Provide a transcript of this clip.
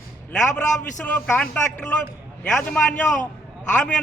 Labour ఆఫీసులు, కాంట్రాక్టర్లు, యాజమాన్యం హామీ.